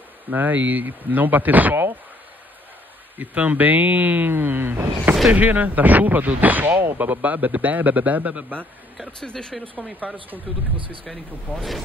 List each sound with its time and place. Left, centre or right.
0.3 s a man's voice: right
3.2 s a man's voice: right
4.3 s a sound: right
5.3 s a man's voice: right
9.2 s speech: centre
9.9 s a man's voice: right
11.1 s speech: centre